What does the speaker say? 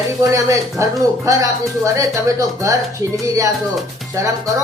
ગરીબોને અમે ઘરનું ઘર આપીશું. અરે, તમે તો ઘર છીનવી રહ્યા છો, શરમ કરો.